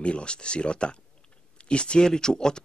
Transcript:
Milost sirota. Iscijelit ću.